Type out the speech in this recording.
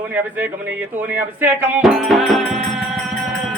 అభిషేకము, నెయ్యితోని అభిషేకము.